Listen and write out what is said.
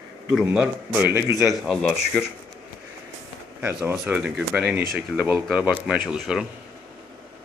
Durumlar böyle güzel Allah'a şükür. Her zaman söylediğim gibi ben en iyi şekilde balıklara bakmaya çalışıyorum.